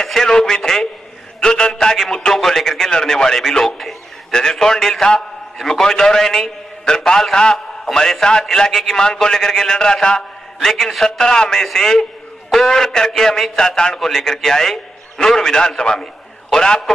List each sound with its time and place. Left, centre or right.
0.0 s a man's voice: centre